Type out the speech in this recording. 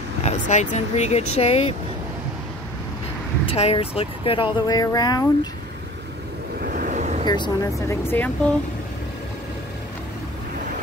Outside's in pretty good shape. Tires look good all the way around. Here's one as an example.